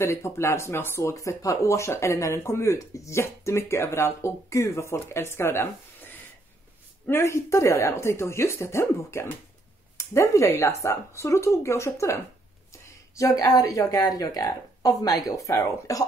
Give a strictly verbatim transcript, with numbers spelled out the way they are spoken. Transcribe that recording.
Väldigt populär som jag såg för ett par år sedan, eller när den kom ut jättemycket överallt och gud vad folk älskade den. Nu hittade jag den och tänkte, oh, just det, den boken. Den vill jag ju läsa. Så då tog jag och köpte den. Jag är, jag är, jag är av Maggie O'Farrell. Jag har